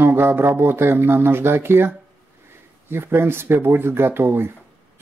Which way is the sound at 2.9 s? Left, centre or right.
Right.